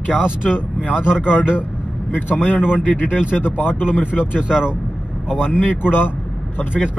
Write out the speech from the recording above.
Caste, మీ Aadhaar card, మీకు సంబంధించినటువంటి details అయితే పార్ట్ 2లో మీరు ఫిల్అప్ చేశారో అవన్నీ కూడా సర్టిఫికేట్స్.